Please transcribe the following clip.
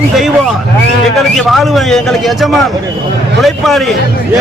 தெய்வம், எங்களுக்கு வாழ்வு, எங்களுக்கு எஜமான், உழைப்பாளி.